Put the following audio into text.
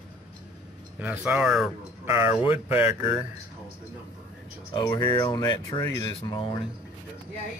And I saw our woodpecker over here on that tree this morning. Yeah, he